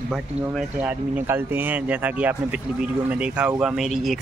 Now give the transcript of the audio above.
भट्टियों में से आदमी निकलते हैं। जैसा कि आपने पिछली वीडियो में देखा होगा, मेरी एक।